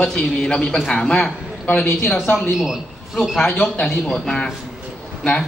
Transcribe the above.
ทีวีเรามีปัญหามาก กรณีที่เราซ่อมรีโมทลูกค้ายกแต่รีโมทมานะ